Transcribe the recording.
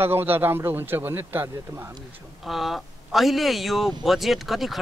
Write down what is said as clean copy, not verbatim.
लगाउँदा राम्रो हुन्छ भन्ने टार्गेटमा हामी छौँ। अहिले यो बजेट कति?